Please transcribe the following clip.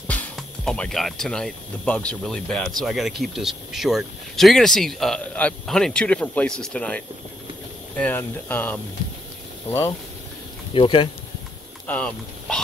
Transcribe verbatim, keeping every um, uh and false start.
Oh my God, tonight the bugs are really bad, so I gotta keep this short. So you're gonna see, uh, I'm hunting two different places tonight. And, um, hello? You okay? Um,